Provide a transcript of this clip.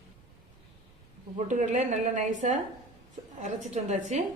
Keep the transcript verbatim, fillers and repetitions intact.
இப்போ பொட்டுக்கடலை நல்லா நைஸாக அரைச்சிட்டு வந்தாச்சு.